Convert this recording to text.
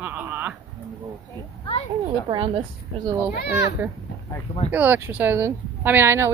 Aw. I'm gonna loop around this. There's a little area up here. All right, come on. Get a little exercise in. I mean, I know.